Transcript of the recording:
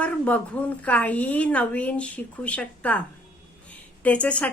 बघून काही नवीन शिकू शकता. त्याच्यासाठी.